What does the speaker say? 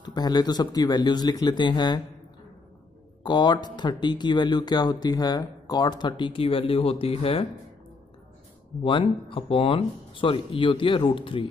तो पहले तो सबकी वैल्यूज लिख लेते हैं। कॉट 30 की वैल्यू क्या होती है? कॉट 30 की वैल्यू होती है 1 अपॉन, सॉरी ये होती है √3।